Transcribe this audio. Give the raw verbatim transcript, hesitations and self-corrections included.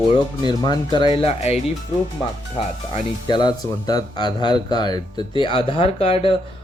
ओळख निर्माण करायला I D proof मागतात आणि त्यालाच म्हणतात आधार कार्ड. तर ते आधार कार्ड.